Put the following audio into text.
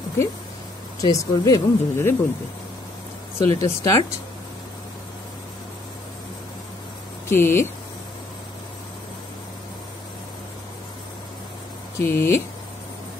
ওকে, trace করবে এবং জোরে জোরে বলবে। So let us start. K K.